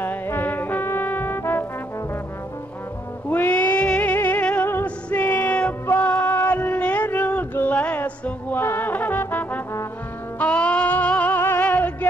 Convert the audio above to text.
We'll sip a little glass of wine. I'll